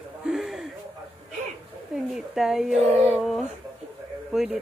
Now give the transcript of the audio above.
Hindi tayo pwede.